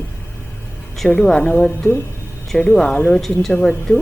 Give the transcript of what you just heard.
చెడు అనవద్దు, చెడు ఆలోచించవద్దు.